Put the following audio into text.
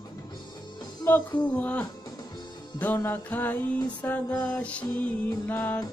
僕はどなかい探しな。